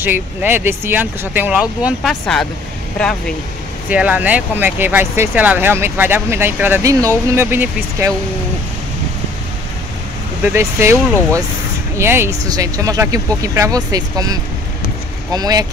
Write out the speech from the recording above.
Né, desse ano, que eu só tenho o laudo do ano passado, pra ver se ela, né, como é que vai ser, se ela realmente vai dar pra me dar entrada de novo no meu benefício, que é o BBC, o LOAS. E é isso, gente. Deixa eu mostrar aqui um pouquinho pra vocês como é aqui.